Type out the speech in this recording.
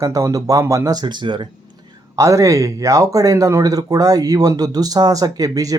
ಒಂದು ಬಾಂಬನ್ನು ಸಿಡಿಸಿದ್ದಾರೆ. ಆದರೆ ಯಾವ ಕಡೆಯಿಂದ ನೋಡಿದರೂ ಕೂಡ ಈ ಒಂದು ದುಸ್ಸಾಹಸಕ್ಕೆ ಬಿಜೆಪಿ.